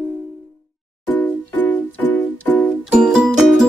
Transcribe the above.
(no speech)